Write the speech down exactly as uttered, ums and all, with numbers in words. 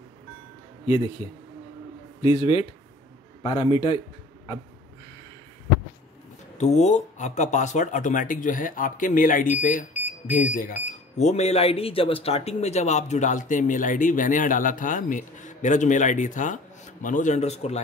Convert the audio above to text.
ये देखिए, please wait parameter. अब तो वो आपका पासवर्ड ऑटोमेटिक जो है आपके मेल आईडी पे भेज देगा। वो मेल आईडी जब स्टार्टिंग में जब आप जो डालते हैं मेल आईडी, मैंने यहाँ डाला था, मे, मेरा जो मेल आईडी था मनोज अंडरस्कोर।